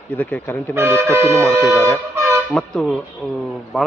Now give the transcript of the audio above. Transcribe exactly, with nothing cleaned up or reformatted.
ಇದಕ್ಕೆ ಕರೆಂಟಿನ ಒಂದು ಉತ್ಪತ್ತಿನೂ ಮಾಡ್ತಿದ್ದಾರೆ ಮತ್ತು ಭಾಳ.